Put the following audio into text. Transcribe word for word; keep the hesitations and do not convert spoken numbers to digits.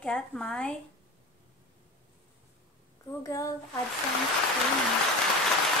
At my Google AdSense pin.